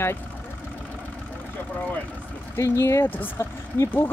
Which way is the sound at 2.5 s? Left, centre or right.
Left.